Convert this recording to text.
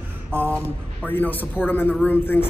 Or, you know, support them in the room, things